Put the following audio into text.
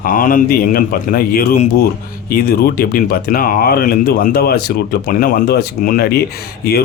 ஆனந்தி எங்கன்னு பார்த்தீங்கன்னா எறும்பூர். இது ரூட் எப்படின்னு பார்த்தீங்கன்னா ஆரணிலேருந்து வந்தவாசி ரூட்டில் போனீங்கன்னா வந்தவாசிக்கு முன்னாடி.